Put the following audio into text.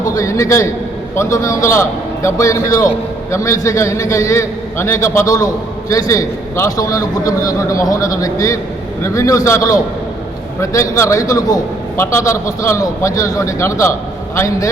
ఎన్నికై 1978లో ఎమ్మెల్సీగా ఎన్నికయ్యి అనేక పదవులు చేసి రాష్ట్రంలోని గుర్తింపు చేసినటువంటి మహోన్నత వ్యక్తి. రెవెన్యూ శాఖలో ప్రత్యేకంగా రైతులకు పట్టాదారు పుస్తకాలను పంచేటువంటి ఘనత ఆయనదే.